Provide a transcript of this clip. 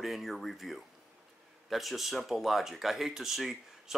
In your review. That's just simple logic. I hate to see